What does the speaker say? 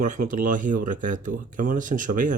রহমতুল্লাহি ওবরাকাতু। কেমন আছেন সবাই?